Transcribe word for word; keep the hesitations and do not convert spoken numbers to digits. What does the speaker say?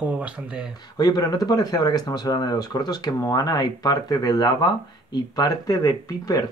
Bastante. Oye, pero ¿no te parece, ahora que estamos hablando de los cortos, que Moana hay parte de lava y parte de Piper?